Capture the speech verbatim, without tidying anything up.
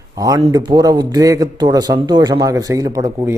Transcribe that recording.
ஆண்டு பூரா உத்வேகத்தோட சந்தோஷமாக செயல்படக்கூடிய.